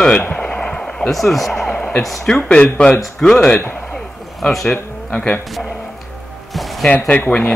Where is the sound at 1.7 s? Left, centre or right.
Centre.